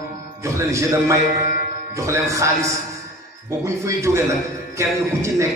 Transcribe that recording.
Jox leen jeu de maillot, jox leen xaalis ba buñ fay jógee nag, kenn ku ci nekk.